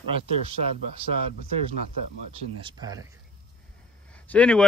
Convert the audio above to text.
Right there side by side, but there's not that much in this paddock. So anyway,